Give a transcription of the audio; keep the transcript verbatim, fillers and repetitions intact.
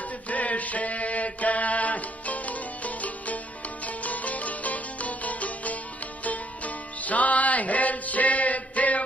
Fisheke. Sa herë që te.